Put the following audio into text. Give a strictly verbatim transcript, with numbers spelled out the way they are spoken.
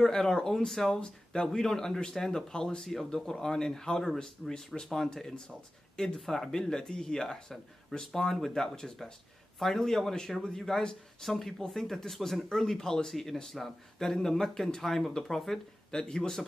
At our own selves that we don't understand the policy of the Quran and how to res- res- respond to insults. Idfa' billati hiya ahsan. Respond with that which is best. Finally, I want to share with you guys, some people think that this was an early policy in Islam, that in the Meccan time of the Prophet, that he was supposed